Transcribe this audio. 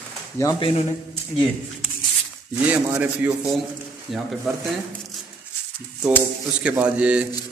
यहाँ पे इन्होंने ये हमारे पीओ फोम यहाँ पे भरते हैं, तो उसके बाद ये।